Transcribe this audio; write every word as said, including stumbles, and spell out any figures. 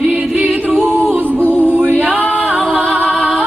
Від вітру збуяла.